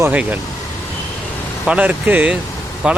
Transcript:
வகைகள். பலருக்கு பல.